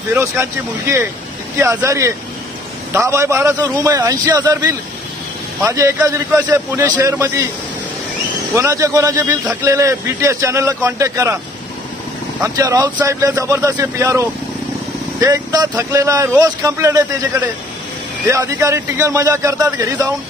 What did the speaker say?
फिरोज खानची मुलगी आहे, इतकी आजारी आहे. 10 बाय 12चं रूम आहे, 80,000 बिल. माझी एकच रिक्वेस्ट आहे, पुणे शहरमध्ये कोणाचे कोणाचे बिल थकलेले, बीटीएस चॅनलला कॉन्टॅक्ट करा. आमच्या राऊत साहेब लय जबरदस्त आहे पीआरओ, ते एकदा थकलेला आहे, रोज कंप्लेंट आहे त्याच्याकडे. हे अधिकारी टिंगल मजा करतात घरी जाऊन.